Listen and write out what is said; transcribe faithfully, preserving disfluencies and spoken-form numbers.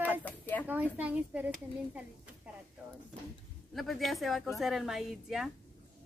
¿Cómo están? Espero estén bien. Saludos para todos. No, pues ya se va a cocer el maíz ya.